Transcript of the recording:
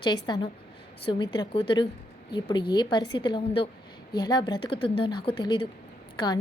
చేస్తాను. సుమిత్ర కూతురు ఇప్పుడు ఏ పరిస్థితిలో ఉందో, ఎలా బ్రతుకుతుందో నాకు తెలీదు. కానీ.